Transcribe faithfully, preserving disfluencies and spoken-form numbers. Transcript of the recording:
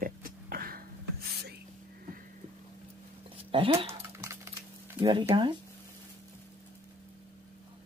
Let's see. It's better. You ready, guys?